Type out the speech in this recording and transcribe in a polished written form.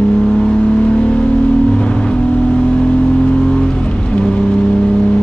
(no speech)